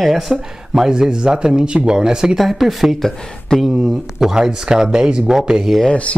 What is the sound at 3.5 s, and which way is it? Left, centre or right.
Speech, centre.